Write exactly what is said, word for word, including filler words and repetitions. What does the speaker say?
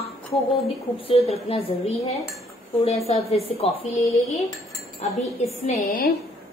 आंखों को भी खूबसूरत रखना जरूरी है। थोड़ा सा फिर से कॉफी ले लेंगे। अभी इसमें।